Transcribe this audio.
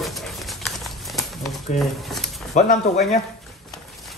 Ok. Vẫn 50 anh nhé.